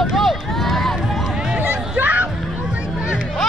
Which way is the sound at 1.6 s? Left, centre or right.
Right.